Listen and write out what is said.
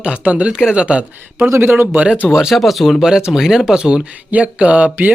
हस्तांतरित केल्या जातात. परंतु मित्रांनो, बऱ्याच वर्षापासून, बऱ्याच महिन्यांपासून या PM.